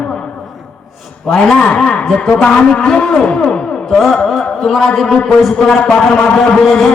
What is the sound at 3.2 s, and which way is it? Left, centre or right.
Music, centre.